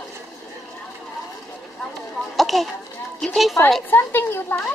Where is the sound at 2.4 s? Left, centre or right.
Centre.